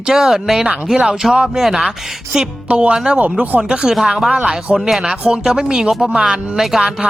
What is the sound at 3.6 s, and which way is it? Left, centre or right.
Speech, centre.